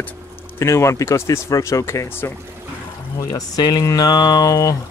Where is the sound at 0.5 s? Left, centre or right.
Left.